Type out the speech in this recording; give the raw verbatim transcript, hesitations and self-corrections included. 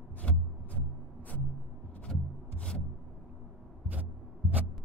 (no speech)